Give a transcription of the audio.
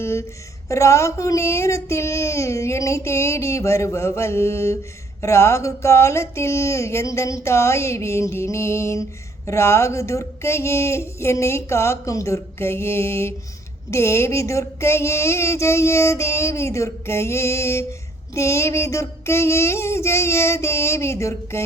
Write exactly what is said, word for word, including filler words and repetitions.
ராகு நேரத்தில் என்னை தேடி வருபவள். ராகு காலத்தில் எந்தன் தாயை வேண்டினேன். ராகு துர்க்கையே என்னை காக்கும் துர்க்கையே. தேவி துர்க்கையே ஜெய தேவி துர்க்கையே. தேவி துர்க்கையே ஜெய தேவி துர்க்கை.